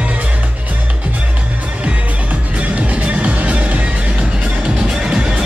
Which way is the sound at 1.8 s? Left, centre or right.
Right.